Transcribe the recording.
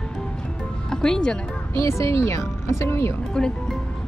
あ、これいいんじゃない？いや、それいいやん。あ、それもいいよ。これ。